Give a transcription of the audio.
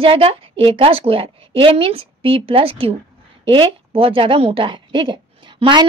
जाएगा ए का square, A means P plus Q, A बहुत ज़्यादा मोटा है, ठीक है। माइनस।